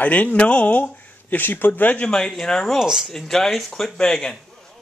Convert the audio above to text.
I didn't know if she put Vegemite in our roast. And guys, quit begging.